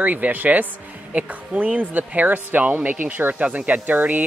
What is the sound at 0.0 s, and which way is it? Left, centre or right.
Speech, right.